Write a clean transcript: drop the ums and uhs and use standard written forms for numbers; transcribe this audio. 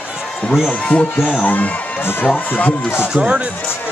To bring up fourth down. The clock continues to tick.